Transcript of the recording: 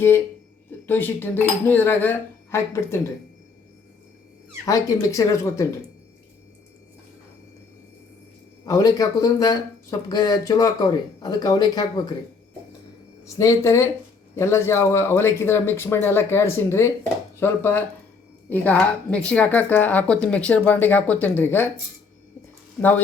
ತೊಯ್ಸಿಟ್ಟಿನಿ ರೀ. ಇದನ್ನೂ ಇದ್ರಾಗ ಹಾಕಿಬಿಡ್ತೀನಿ ರೀ. ಹಾಕಿ ಮಿಕ್ಸಿಗೆ ಹಚ್ಕೋತೀನಿ ರೀ. ಅವಲಕ್ಕಿ ಹಾಕೋದ್ರಿಂದ ಸ್ವಲ್ಪ ಚಲೋ ಆಕ್ಕವ್ರಿ, ಅದಕ್ಕೆ ಅವಲಕ್ಕಿ ಹಾಕ್ಬೇಕು ರೀ. ಸ್ನೇಹಿತರೆ, ಎಲ್ಲ ಅವಲಕ್ಕಿ ಇದ್ರಾಗ ಮಿಕ್ಸ್ ಮಾಡಿ ಎಲ್ಲ ಕ್ಯಾಡ್ಸೀನಿ ರೀ. ಸ್ವಲ್ಪ ಈಗ ಮಿಕ್ಸಿಗೆ ಹಾಕಕ್ಕೆ ಹಾಕೋತೀನಿ, ಮಿಕ್ಸರ್ ಬಾಂಡಿಗೆ ಹಾಕೋತೀನಿ ರೀ. ಈಗ ನಾವು.